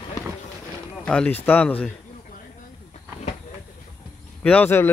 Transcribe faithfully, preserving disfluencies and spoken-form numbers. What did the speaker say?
Alistándose. Cuidado, se le